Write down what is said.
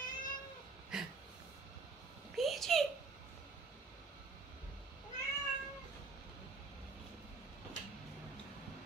بيجي.